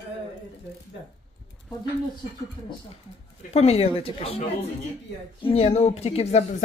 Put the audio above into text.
Да. 11,3 сахар. Поміряли тільки що. Ні, ну тільки.